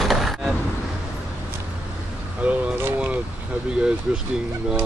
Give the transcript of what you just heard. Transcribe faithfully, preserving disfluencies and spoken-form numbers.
I don't, I don't want to have you guys risking. Uh,